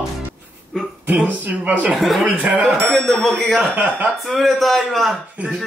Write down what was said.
電信柱のみたいな。僕のボケが潰れた今。